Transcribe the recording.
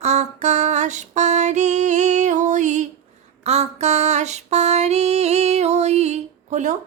আকাশ পারে ওই, আকাশ পারে ওই হলো।